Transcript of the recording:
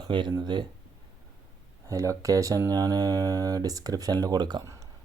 വരുന്നത്. ലൊക്കേഷൻ ഞാൻ ഡിസ്ക്രിപ്ഷനിൽ കൊടുക്കാം.